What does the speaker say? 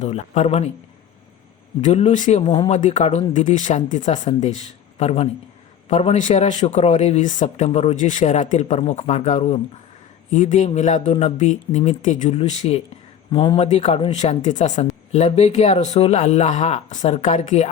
परभणी. जुलूस ए मोहम्मदी काढून दिली शांतीचा संदेश. परभणी. परभणी शहरात शुक्रवारी 20 सप्टेंबर रोजी शहरातील प्रमुख मार्गावरून ईद ए मिलादुन्नबी निमित्त जुलूस ए मोहम्मदी काढून शांतीचा संदेश. लब्बैक या रसूल अल्लाह सरकार की.